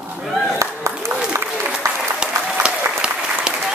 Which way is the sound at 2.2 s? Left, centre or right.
Centre.